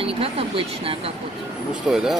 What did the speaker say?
Не как обычно, а как вот. Густой, да?